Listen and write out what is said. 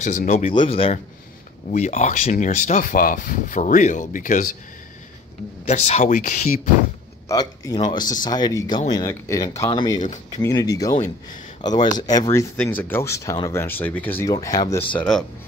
And nobody lives there, we auction your stuff off for real, because that's how we keep, you know, a society going, an economy, a community going. Otherwise, everything's a ghost town eventually because you don't have this set up.